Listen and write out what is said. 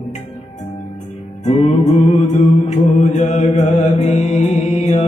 ওগো দুঃখ জাগানিয়া।